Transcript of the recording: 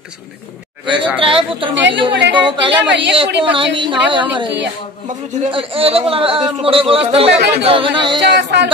एह्दे त्रै पुत्तर मरी गे, दो पैह्लें मरी गे, इक हून म्हीना होआ मरे दे। एह्दे कोला, मुड़े कोला पैह्लें 15 दिन होए। 4 साल।